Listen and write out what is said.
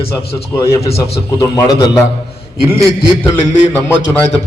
ಆಫೀಸರ್ಸ್ಗೂ IFS officer ಕೂತ್ಕೊಂಡು ಮಾಡೋದಲ್ಲ. ಇಲ್ಲಿ ತೀರ್ಥಹಳ್ಳಿಲಿ ನಮ್ಮ ಚುನಾಯಿತ.